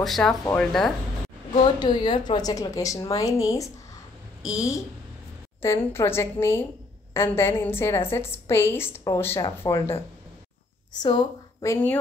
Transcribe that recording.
Roshya folder. Go to your project location. Mine is E, then project name, and then inside assets paste Roshya folder. So when you